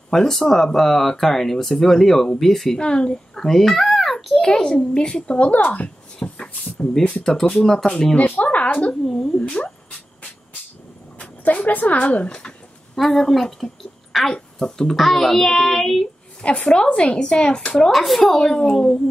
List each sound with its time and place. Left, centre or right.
0.1 s a child's voice: centre
3.3 s a child's voice: centre; by 5.9 s left
6.2 s a sound: left
7.2 s speech: centre
8.4 s speech: left
9.0 s a sound: centre
11.1 s speech: left
12.9 s a child's voice: centre
16.4 s a woman's voice: left
17.9 s a child's voice: centre
18.3 s speech: centre